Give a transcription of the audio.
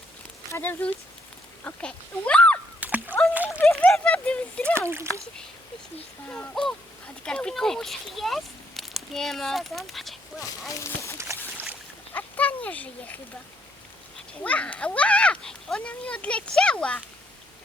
Adam, rzuć. Okej. Ła! On mi by wypadł z rąk. Weź mi. O, Chodź, Karpiku. Pełno łuski jest? Nie ma. Co tam? Ła, a ta nie żyje chyba. Ła, ła! Ona mi odleciała.